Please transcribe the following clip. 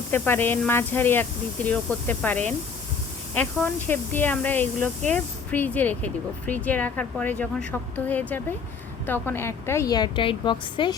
করতে পারেন, মাঝারি আকৃতিরও করতে পারেন। এখন শেপ দিয়ে আমরা এগুলোকে ফ্রিজে রেখে দিব। ফ্রিজে রাখার পরে যখন শক্ত হয়ে যাবে তখন একটা এয়ারটাইট বক্সে।